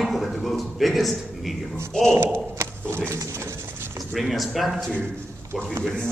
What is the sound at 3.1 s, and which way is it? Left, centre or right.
Speech, right.